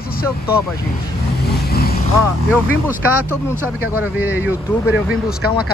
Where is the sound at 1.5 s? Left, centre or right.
Left.